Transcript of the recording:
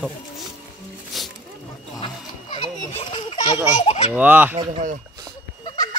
Wah.